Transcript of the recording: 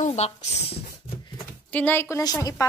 Box. Tinry ko na siyang.